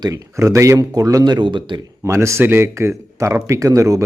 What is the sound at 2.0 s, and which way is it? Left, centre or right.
Speech, right.